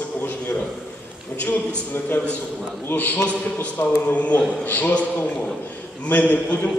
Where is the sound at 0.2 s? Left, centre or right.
Left.